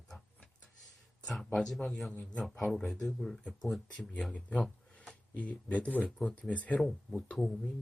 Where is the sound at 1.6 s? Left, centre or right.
Centre.